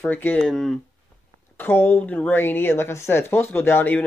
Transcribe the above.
Freaking cold and rainy, and like I said, it's supposed to go down even.